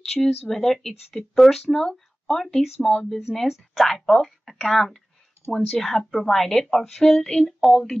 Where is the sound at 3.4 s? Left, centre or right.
Centre.